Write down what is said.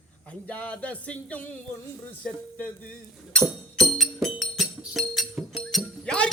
அஞ்சாத சிங்கம் ஒன்று செத்தது. யார்?